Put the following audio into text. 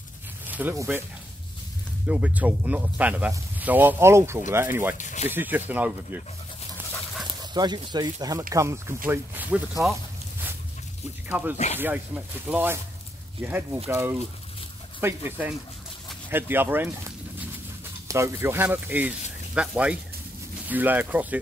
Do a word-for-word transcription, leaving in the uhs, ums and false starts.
It's a little bit, a little bit tall. I'm not a fan of that. So I'll, I'll alter all of that anyway. This is just an overview. So as you can see, the hammock comes complete with a tarp, which covers the asymmetric lie. Your head will go feet this end, head the other end. So if your hammock is that way, you lay across it.